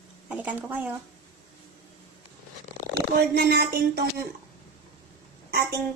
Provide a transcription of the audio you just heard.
Balikan ko kayo. I-fold na natin tong ating